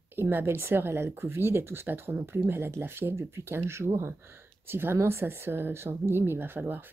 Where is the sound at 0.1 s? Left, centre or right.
Right.